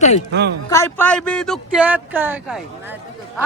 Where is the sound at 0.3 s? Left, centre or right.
Right.